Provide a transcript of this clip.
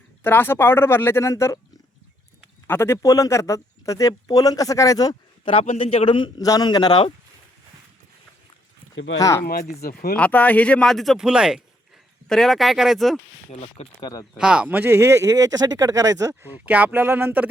तर असं पावडर भरल्याच्या नंतर आता ते पोलन करतात. तर ते पोलन कसं करायचं, तर आपण त्यांच्याकडून जाणून घेणार आहोत. हे बघा, हे मादीचं फुल. आता हे जे मादीचं फुल आहे, तर याला काय करायचं? त्याला कट करायचं. हा, म्हणजे हे हे याच्यासाठी कट करायचं की आपल्याला नंतर.